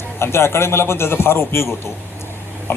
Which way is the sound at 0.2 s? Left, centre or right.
Left.